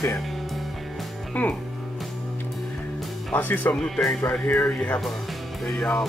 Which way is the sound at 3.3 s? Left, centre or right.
Left.